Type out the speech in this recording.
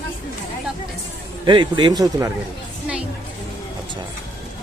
Doctor. ఇప్పుడు ఏం చదువుతున్నారు మీరు? 9. అచ్చా.